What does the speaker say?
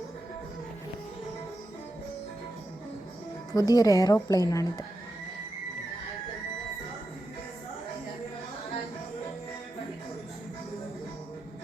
പുതിയൊരു എയറോപ്ലെയിനാണിത്.